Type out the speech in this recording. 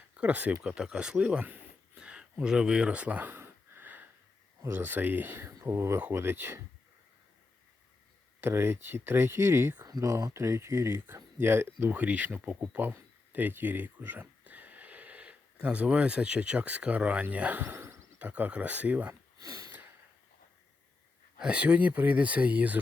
Красивка така слива. Вже виросла. Уже це їй виходить третій рік. Да, третій рік. Я двохрічну покупав, третій рік уже. Називається Чачакська рання. Така красива. А сьогодні прийдеться її.